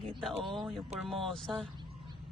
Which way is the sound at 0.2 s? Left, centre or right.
Centre.